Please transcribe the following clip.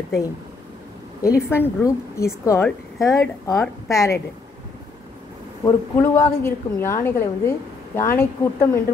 Elephant group is called herd or parade. ஒரு குழுவாக இருக்கும் யானைகளை வந்து யானை கூட்டம் என்று.